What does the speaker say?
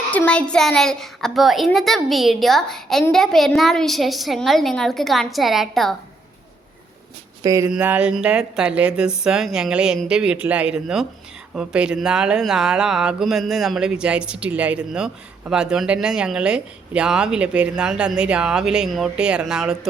To my channel. അപ്പോൾ ഇന്നത്തെ video എന്റെ പെരുന്നാൾ വിശേഷങ്ങൾ നിങ്ങൾക്ക് കാണിച്ചു തരാം കേട്ടോ. പെരുന്നാളിന്റെ തലേ ദിവസം ഞങ്ങൾ എന്റെ വീട്ടിലായിരുന്നു. അപ്പോൾ പെരുന്നാൾ നാളെ ആകുമെന്ന് നമ്മൾ വിചാരിച്ചിട്ടില്ലായിരുന്നു. അപ്പോൾ അതുകൊണ്ട് തന്നെ ഞങ്ങൾ രാവിലെ പെരുന്നാളിന്റെ അന്ന് രാവിലെ ഇങ്ങോട്ട് എറണാകുളത്ത്.